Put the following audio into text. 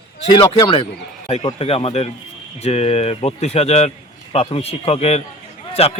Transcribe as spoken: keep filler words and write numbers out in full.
সেই লক্ষ্যে আমরা এগোবো। হাইকোর্ট থেকে আমাদের যে বত্রিশ হাজার প্রাথমিক শিক্ষকের চাকরি।